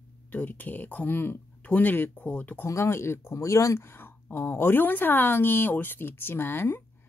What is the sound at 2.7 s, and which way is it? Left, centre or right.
A woman's voice, left.